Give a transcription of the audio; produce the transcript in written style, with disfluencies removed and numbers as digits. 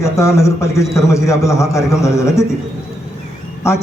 आता नगरपालिकेचे कर्मचारी आपल्याला हा कार्यक्रम झालेला देतील.